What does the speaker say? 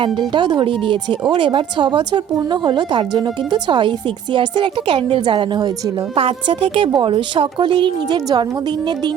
ক্যান্ডেলটাও ধরিয়ে দিয়েছে। ওর এবার 6 বছর পূর্ণ হলো, তার জন্য কিন্তু 6 ইয়ার্সের একটা ক্যান্ডেল জ্বালানো হয়েছিল। বাচ্চা থেকে বড় সকলেরই নিজের জন্মদিনের দিন।